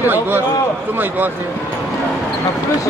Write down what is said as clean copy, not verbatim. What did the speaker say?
좀만 이동하세요. 좀만 이동하세요.